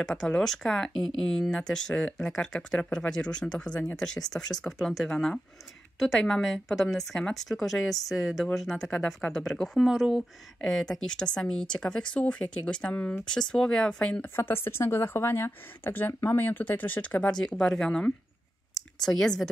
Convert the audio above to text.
Patolożka i inna też lekarka, która prowadzi różne dochodzenia, też jest to wszystko wplątywana. Tutaj mamy podobny schemat, tylko że jest dołożona taka dawka dobrego humoru, takich czasami ciekawych słów, jakiegoś tam przysłowia, fantastycznego zachowania. Także mamy ją tutaj troszeczkę bardziej ubarwioną, co jest według